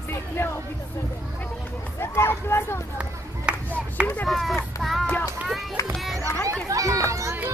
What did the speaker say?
Bekle o bitsin. Şimdi bitti. Ya herkes.